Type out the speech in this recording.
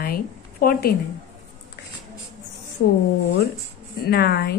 49, 4 9.